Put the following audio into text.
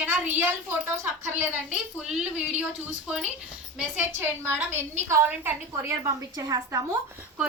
Real photos అక్కర్లేదండి, full video చూసుకొని message చేయండి మేడం. ఎన్ని కావాలంటే అన్ని కొరియర్ పంపించేస్తాము.